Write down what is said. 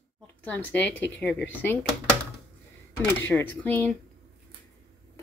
Multiple times a day, take care of your sink. Make sure it's clean.